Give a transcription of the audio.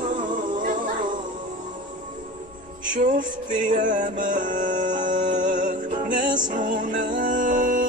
شفت ياما ناس منى.